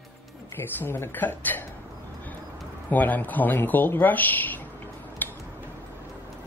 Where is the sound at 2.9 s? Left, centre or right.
Left.